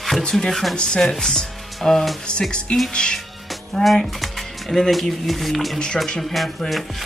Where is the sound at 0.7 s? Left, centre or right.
Centre.